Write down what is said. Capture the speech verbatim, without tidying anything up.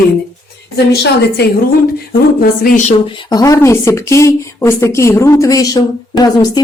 Замішали цей ґрунт, ґрунт у нас вийшов гарний, сипкий, ось такий ґрунт вийшов. Разом з тим.